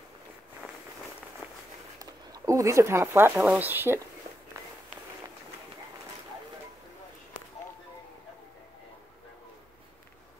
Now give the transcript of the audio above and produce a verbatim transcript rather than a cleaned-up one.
Ooh, these are kind of flat pillows. Shit.